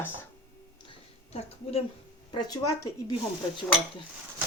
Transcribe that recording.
Так, будемо працювати і бігом працювати.